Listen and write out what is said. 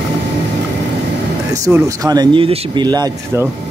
This all looks kind of new. This should be lagged though.